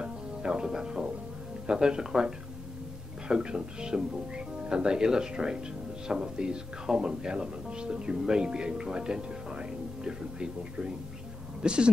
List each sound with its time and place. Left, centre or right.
0.0 s music: centre
1.7 s speech: centre